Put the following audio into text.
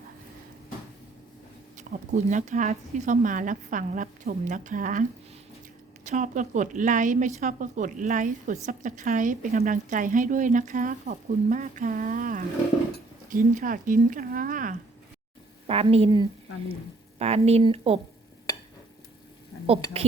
ขอบคุณนะคะที่เข้ามารับฟังรับชมนะคะ ชอบก็กดไลค์ไม่ชอบก็กดไลค์กด Subscribe เป็นกำลังใจให้ด้วยนะคะ ขอบคุณมากค่ะ กินค่ะกินค่ะ ปลานิล ปลานิล ปลานิลอบ อบ